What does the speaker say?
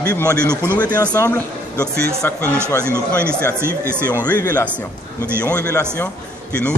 Bib mande nou pou nou rete ansanm, donk se sa k fè nou chwazi nou pran inisyativ e se yon revelasyon. Nou di yon revelasyon ke nou.